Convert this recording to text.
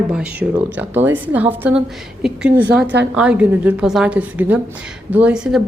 Başlıyor olacak. Dolayısıyla haftanın ilk günü zaten ay günüdür, pazartesi günü. Dolayısıyla